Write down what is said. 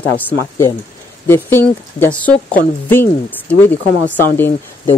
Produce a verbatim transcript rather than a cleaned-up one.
Outsmart them. They think they're so convinced the way they come out sounding, the